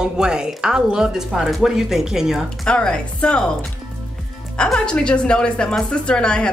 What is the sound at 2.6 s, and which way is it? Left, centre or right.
Speech, left.